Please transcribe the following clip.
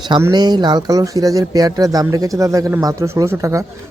সামনে এই লাল কালো সিরাজের পেয়ারটার দাম রেখেছে দাদা এখানে মাত্র 1600 টাকা।